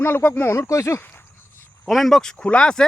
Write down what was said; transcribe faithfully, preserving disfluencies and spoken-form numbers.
আপোনালোকক মই অনুৰোধ কৰিছোঁ, কমেণ্ট বক্স খোলা আছে।